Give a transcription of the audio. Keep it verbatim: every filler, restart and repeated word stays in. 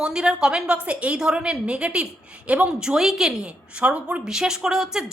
মন্দিরার comment বক্সে এই ধরনের নেগেটিভ এবং জয়ীকে নিয়ে সর্বোপরি বিশেষ করে হচ্ছে।